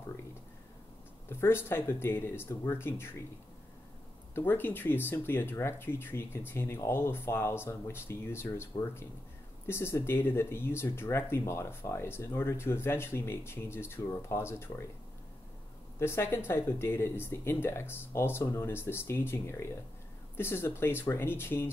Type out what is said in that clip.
Operate. The first type of data is the working tree. The working tree is simply a directory tree containing all the files on which the user is working. This is the data that the user directly modifies in order to eventually make changes to a repository. The second type of data is the index, also known as the staging area. This is the place where any change